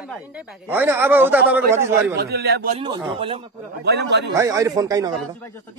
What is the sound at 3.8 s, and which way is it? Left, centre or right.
Speech, right.